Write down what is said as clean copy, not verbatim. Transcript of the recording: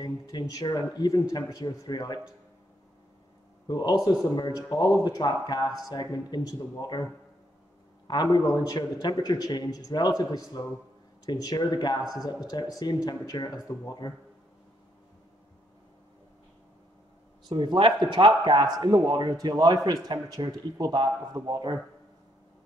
To ensure an even temperature throughout. We'll also submerge all of the trapped gas segment into the water, and we will ensure the temperature change is relatively slow to ensure the gas is at the same temperature as the water. So we've left the trapped gas in the water to allow for its temperature to equal that of the water.